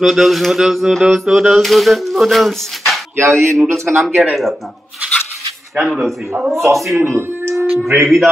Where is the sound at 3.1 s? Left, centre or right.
Right.